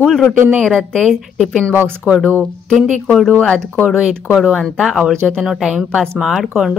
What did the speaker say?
School ರುಟೀನೇ ಇರುತ್ತೆ, tiffin box ಕೊಡು, ತಿಂಡಿ ಕೊಡು, ಅದು ಕೊಡು, ಇದು ಕೊಡು ಅಂತ. ಅವಳ ಜೊತೆನೂ ಟೈಮ್ ಪಾಸ್ ಮಾಡಿಕೊಂಡು.